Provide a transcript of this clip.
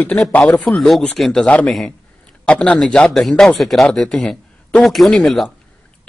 इतने पावरफुल लोग उसके इंतजार में हैं, अपना निजात दहिंदा उसे करार देते हैं, तो वो क्यों नहीं मिल रहा?